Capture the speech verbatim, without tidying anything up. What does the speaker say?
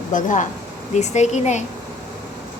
बघा, दिसतंय की नाही?